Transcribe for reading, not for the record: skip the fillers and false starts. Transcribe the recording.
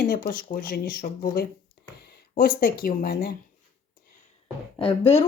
Не пошкоджені, щоб були. Ось такі в мене. Беру.